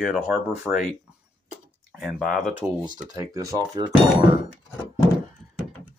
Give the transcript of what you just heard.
Go to Harbor Freight and buy the tools to take this off your car.